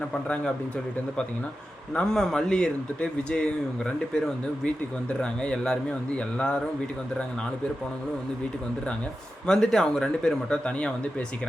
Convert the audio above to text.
பண்ணுறாங்க அப்படின்னு சொல்லிட்டு வந்து பார்த்தீங்கன்னா, நம்ம மல்லி இருந்துட்டு விஜயும் இவங்க ரெண்டு பேரும் வந்து வீட்டுக்கு வந்துடுறாங்க. எல்லாருமே வந்து எல்லாரும் வீட்டுக்கு வந்துடுறாங்க. 4 பேர் போனவங்களும் வந்து வீட்டுக்கு வந்துடுறாங்க. வந்துட்டு அவங்க 2 பேரும் மட்டும் தனியாக வந்து பேசிக்கிறாங்க.